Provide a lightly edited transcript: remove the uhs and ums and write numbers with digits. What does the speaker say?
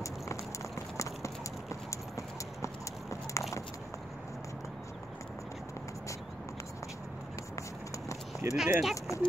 Get it in.